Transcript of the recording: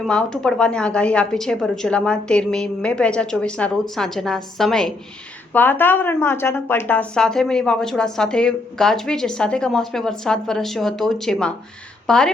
માવઠું પડવાની આગાહી આપી છે. ભરૂચ જિલ્લામાં 13મી મે 2024ના રોજ સાંજના સમયે વાતાવરણમાં અચાનક પલટા સાથે મિની વાવાઝોડા સાથે ગાજવીજ સાથે કમોસમી વરસાદ વરસ્યો હતો, જેમાં ભારે